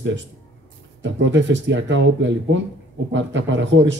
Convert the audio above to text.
του. Τα πρώτα ηφαιστειακά όπλα λοιπόν τα παραχώρησε.